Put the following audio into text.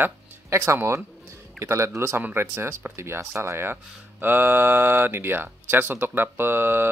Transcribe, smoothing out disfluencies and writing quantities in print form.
X summon. Kita lihat dulu summon rates-nya seperti biasa lah ya. Ini dia. Chance untuk dapet.